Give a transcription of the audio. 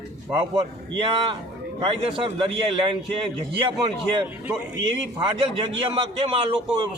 ભાવ પર ત્યાં કાયદેસર દરિયાઈ લાઈન છે, જગ્યા પણ છે, તો એવી ફાજલ જગ્યામાં કેમ આ લોકો?